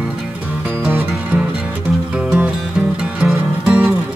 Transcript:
(no speech)